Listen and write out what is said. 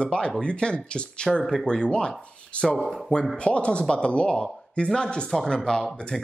The Bible. You can't just cherry pick where you want. So when Paul talks about the law, he's not just talking about the Ten